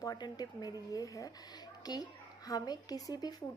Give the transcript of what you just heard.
Important tip मेरी ये है कि हमें किसी भी फूड।